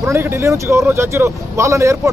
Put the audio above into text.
ఢిల్లీ నుంచి గవర్నర్ వచ్చారు వాళ్ళని ఎయిర్పోర్ట్.